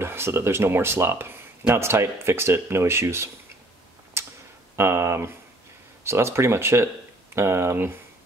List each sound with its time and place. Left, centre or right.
0.0 s speech: right
4.2 s tick-tock: right
4.7 s speech: right